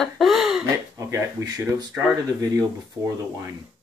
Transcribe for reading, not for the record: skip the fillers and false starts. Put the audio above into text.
Okay, we should have started the video before the wine.